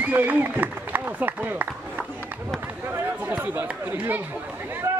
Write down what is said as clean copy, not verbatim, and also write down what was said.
Ruku. Evo sad pogledaj. Koliko si ubacio? 3.